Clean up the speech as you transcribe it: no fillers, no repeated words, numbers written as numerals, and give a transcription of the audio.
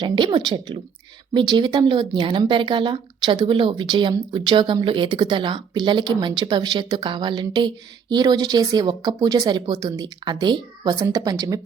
రండి ముచ్చట్లు. మీ జీవితంలో జ్ఞానం పెరగాల, చదువులో విజయం, ఉద్యోగంలో ఎదుగుదల, పిల్లలకి మంచి భవిష్యత్తు కావాలంటే ఈరోజు చేసే ఒక్క పూజ సరిపోతుంది. అదే వసంత పంచమి.